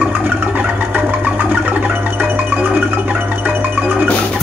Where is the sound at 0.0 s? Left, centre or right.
Right.